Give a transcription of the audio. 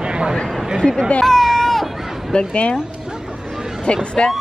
Keep it down. Look down. Take a step.